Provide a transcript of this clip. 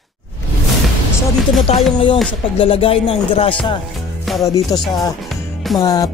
So dito na tayo ngayon sa paglalagay ng grasa para dito sa mga